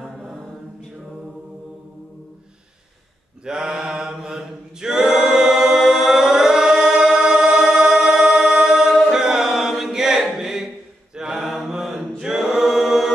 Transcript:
Diamond Joe, Diamond Joe, come and get me, Diamond Joe.